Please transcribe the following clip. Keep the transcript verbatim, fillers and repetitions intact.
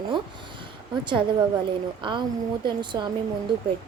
చదవవలెను. ఆ మూతను స్వామి ముందు పెట్టి.